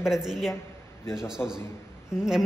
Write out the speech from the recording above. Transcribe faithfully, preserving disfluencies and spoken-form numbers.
Brasília. Viajar sozinho. Hum, é.